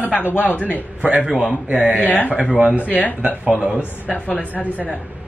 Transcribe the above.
About the world, isn't it? For everyone, yeah. For everyone that follows. That follows. How do you say that?